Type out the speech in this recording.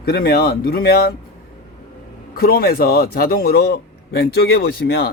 그러면 누르면 크롬에서 자동으로 왼쪽에 보시면